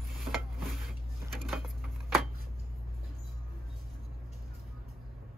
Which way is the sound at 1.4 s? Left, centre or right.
Centre.